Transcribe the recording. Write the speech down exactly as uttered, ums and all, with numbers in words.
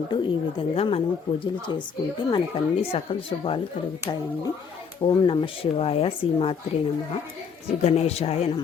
ఈ విధంగా మనం పూజలు చేసుకుంటే మనకు అన్ని సకల శుభాలు కలుగుతాయండి. ఓం నమ శివాయ, శ్రీమాత్రే నమః, శ్రీ గణేశాయ నమః.